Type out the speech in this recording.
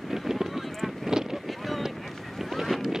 Keep going.